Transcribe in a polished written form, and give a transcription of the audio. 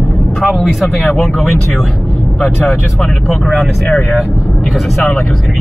Probably something I won't go into, but just wanted to poke around this area because it sounded like it was going to be